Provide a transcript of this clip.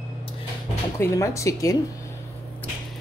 I'm cleaning my chicken.